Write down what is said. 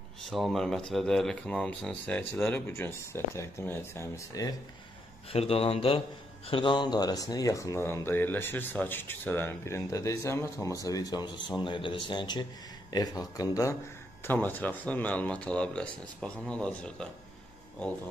Salam hörmətli və dəyərli kanalımızın izləyiciləri, bu gün sizə təqdim edəcəyimiz ev Xırdalanda, Xırdalan dairəsinin yaxınlığında yerləşir. Sakit küçələrin birindədir. Zəhmət olmasa videomuzu sonuna qədər izləyin ki, ev haqqında tam ətraflı məlumat ala biləsiniz. Baxın, hal-hazırda olduğumuz